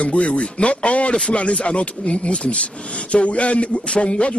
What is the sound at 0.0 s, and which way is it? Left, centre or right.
Speech, left.